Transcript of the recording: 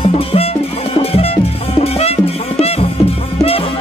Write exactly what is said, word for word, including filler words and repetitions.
(no speech)